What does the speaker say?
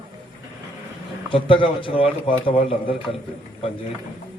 కొత్తగా వచ్చిన వాళ్ళు, పాత వాళ్ళు అందరూ కలిపి పనిచేయడం.